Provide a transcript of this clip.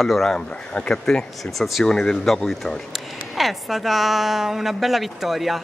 Allora Ambra, anche a te, sensazioni del dopo vittoria? È stata una bella vittoria.